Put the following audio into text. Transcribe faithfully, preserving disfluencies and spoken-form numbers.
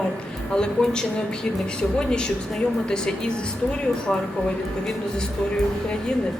Але конче необхідних сьогодні, щоб знайомитися із історією Харкова, відповідно з історією України.